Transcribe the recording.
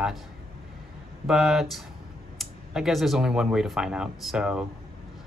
But I guess there's only one way to find out, so.